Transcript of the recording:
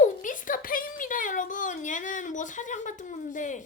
미스터 팽입니다, 여러분. 얘는 뭐 사장 같은 건데.